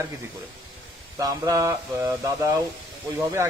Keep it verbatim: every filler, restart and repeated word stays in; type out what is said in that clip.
KG করে। তা আমরা আহ, দাদাও ওইভাবে।